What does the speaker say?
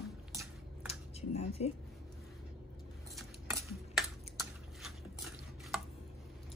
ชิมน้ำสิ